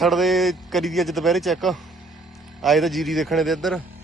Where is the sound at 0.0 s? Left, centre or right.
Centre.